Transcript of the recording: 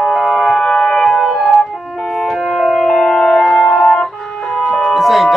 This ain't.